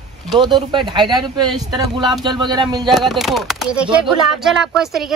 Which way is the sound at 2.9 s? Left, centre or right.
Centre.